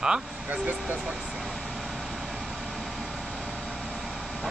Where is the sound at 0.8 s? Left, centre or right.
Right.